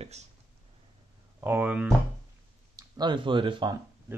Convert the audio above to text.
Og når vi fået det frem, det.